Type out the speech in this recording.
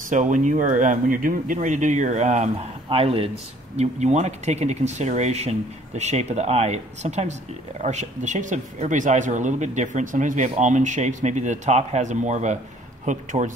So when you're getting ready to do your eyelids, you want to take into consideration the shape of the eye. Sometimes the shapes of everybody's eyes are a little bit different. Sometimes we have almond shapes. Maybe the top has a more of a hook towards